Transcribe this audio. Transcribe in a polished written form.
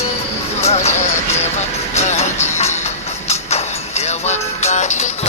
माझ्या देवा काळजी रे, देवा काळजी.